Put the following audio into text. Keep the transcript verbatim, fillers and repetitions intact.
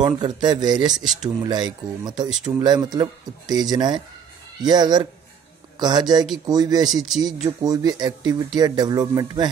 करता है various stimuli को, मतलब स्टिमुलाई मतलब उत्तेजनाएं, या अगर कहा जाए कि कोई भी ऐसी चीज़ जो कोई भी एक्टिविटी या डेवलपमेंट में।